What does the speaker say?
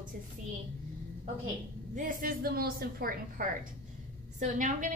To see, okay, this is the most important part. So now I'm going to